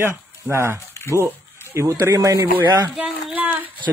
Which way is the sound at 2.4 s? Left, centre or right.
Right.